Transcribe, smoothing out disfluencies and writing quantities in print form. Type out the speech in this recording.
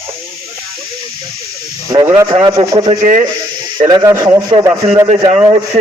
মগরা থানার পক্ষ থেকে এলাকার সমস্ত বাসিন্দাদের জানানো হচ্ছে।